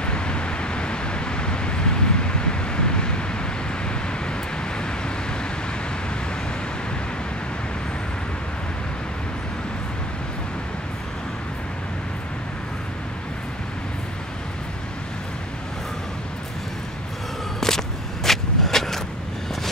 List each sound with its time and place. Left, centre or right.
0.0 s vehicle: left
17.6 s walk: centre